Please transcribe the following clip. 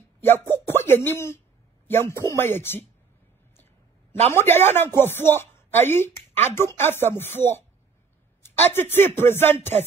Yɛkokɔ yɛnim, yɛnko ma yɛakyi. Na mo deɛ yɛ na nkurɔfoɔ ayi Adom FM foɔ ɛtete presenters.